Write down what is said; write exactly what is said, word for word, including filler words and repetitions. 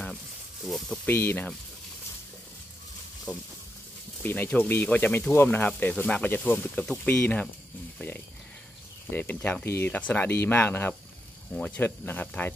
ครับท่วมทุกปีนะครับ ก็ ปีไหนโชคดีก็จะไม่ท่วมนะครับ แต่ส่วนมากก็จะท่วมเกือบทุกปีนะครับนี่พ่อใหญ่ ใหญ่เป็นช้างที่ลักษณะดีมากนะครับ หัวเชิดนะครับท้าย